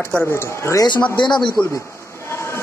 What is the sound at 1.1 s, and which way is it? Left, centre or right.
Speech, left.